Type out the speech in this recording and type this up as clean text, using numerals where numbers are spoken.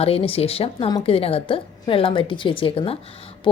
ആറിയതിന് ശേഷം നമുക്കിതിനകത്ത് വെള്ളം വറ്റിച്ച് വെച്ചേക്കുന്ന